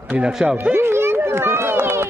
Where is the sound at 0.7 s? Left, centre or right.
Right.